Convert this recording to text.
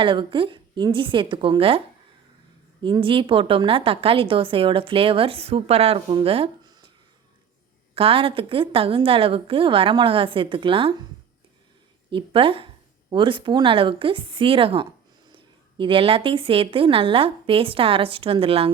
அளவுக்கு இஞ்சி சேர்த்துக்கோங்க. இஞ்சி போட்டோம்னா தக்காளி தோசையோட ஃப்ளேவர் சூப்பராக இருக்குங்க. காரத்துக்கு தகுந்த அளவுக்கு வரமிளகா சேர்த்துக்கலாம். இப்போ ஒரு ஸ்பூன் அளவுக்கு சீரகம். இது எல்லாத்தையும் சேர்த்து நல்லா பேஸ்ட்டாக அரைச்சிட்டு வந்துடலாங்க.